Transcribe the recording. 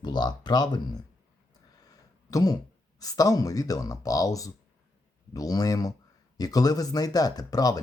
Була правильною. Тому ставимо відео на паузу, думаємо, і коли ви знайдете правильну